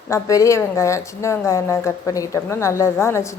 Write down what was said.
நான் பெரிய வெங்காயம், சின்ன வெங்காயம் நான் கட் பண்ணிக்கிட்டோம்னா நல்லது தான். நான் சின்ன